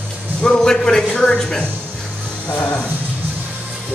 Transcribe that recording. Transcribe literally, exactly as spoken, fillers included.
Little liquid encouragement. Uh.